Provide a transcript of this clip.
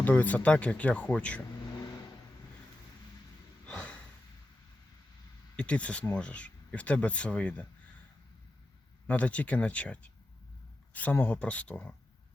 Складується так, як я хочу. І ти це зможеш, і в тебе це вийде. Надо тільки начать. З самого простого.